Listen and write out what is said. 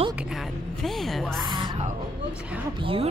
Look at this. Wow. How beautiful.